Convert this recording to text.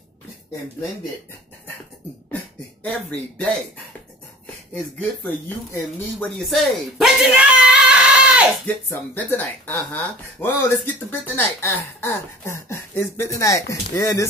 And blend it every day. It's good for you and me. What do you say? Bentonite! Let's get some bentonite. Uh-huh. Whoa, let's get the bentonite. It's bentonite. Yeah, this.